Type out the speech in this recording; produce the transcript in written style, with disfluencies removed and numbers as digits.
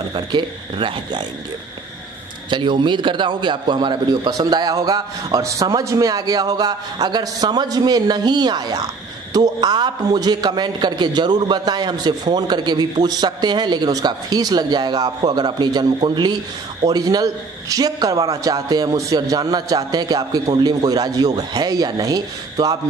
करके रह जाएंगे। चलिए, उम्मीद करता हूं कि आपको हमारा वीडियो पसंद आया होगा और समझ में आ गया होगा। अगर समझ में नहीं आया तो आप मुझे कमेंट करके ज़रूर बताएं, हमसे फ़ोन करके भी पूछ सकते हैं, लेकिन उसका फीस लग जाएगा आपको। अगर अपनी जन्म कुंडली ओरिजिनल चेक करवाना चाहते हैं मुझसे और जानना चाहते हैं कि आपकी कुंडली में कोई राजयोग है या नहीं, तो आप।